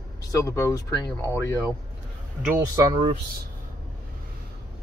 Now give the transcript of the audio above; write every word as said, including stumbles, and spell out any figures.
Still the Bose premium audio. Dual sunroofs.